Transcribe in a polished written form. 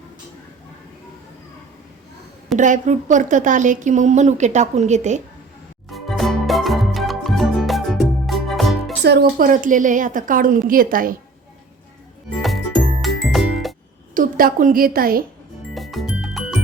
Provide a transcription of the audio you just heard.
Dry fruit परतत आले की मग मनुके टाकून घेते. सर्व परतलेले आहे, आता काढून घेत आहे. तूप टाकून घेत आहे.